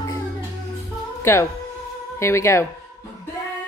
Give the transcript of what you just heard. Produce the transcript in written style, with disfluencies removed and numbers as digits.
Go. Here we go.